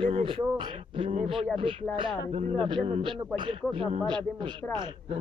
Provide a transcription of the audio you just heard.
Yo le voy a declarar, estoy rapeando, tirando cualquier cosa para demostrar.